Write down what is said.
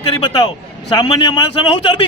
કરી બતાવો. સામાન્ય માણસ હું ચરબી.